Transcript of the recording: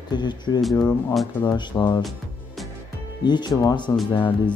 Teşekkür ediyorum arkadaşlar. İyi ki varsınız değerli.